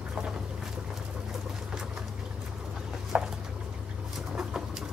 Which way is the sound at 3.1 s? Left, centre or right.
Right.